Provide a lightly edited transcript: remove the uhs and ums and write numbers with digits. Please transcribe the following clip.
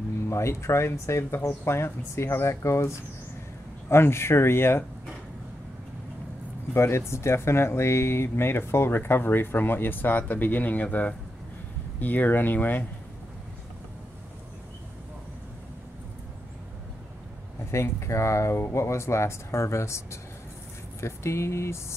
Might try and save the whole plant and see how that goes. Unsure yet. But it's definitely made a full recovery from what you saw at the beginning of the year anyway. I think, what was last harvest? 50,